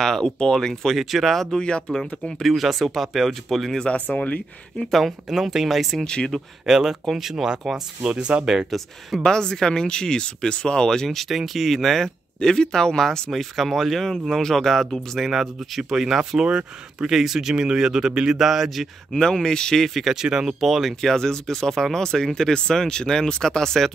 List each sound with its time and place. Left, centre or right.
0.0 s speech: centre
1.6 s speech: centre
2.4 s speech: centre
3.9 s speech: left
4.9 s speech: centre
6.0 s speech: centre
6.6 s speech: centre
8.6 s speech: centre
9.2 s speech: centre
19.1 s speech: centre
20.2 s speech: centre
21.1 s speech: centre